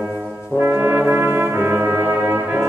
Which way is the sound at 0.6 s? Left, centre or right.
Right.